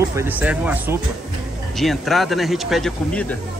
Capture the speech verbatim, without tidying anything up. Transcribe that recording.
Ele serve uma sopa de entrada, né? A gente pede a comida.